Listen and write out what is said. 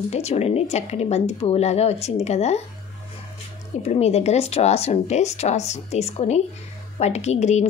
అంటే చూడండి, చక్కటి బంతి పువ్వులాగా వచ్చింది కదా. ఇప్పుడు మీ దగ్గర స్ట్రాస్ ఉంటే స్ట్రాస్ తీసుకొని వాటికి గ్రీన్